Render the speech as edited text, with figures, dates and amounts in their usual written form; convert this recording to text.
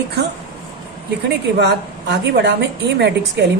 लिखा। लिखने के बाद आगे बढ़ा मैं ए मैट्रिक्स के एलिमेंट।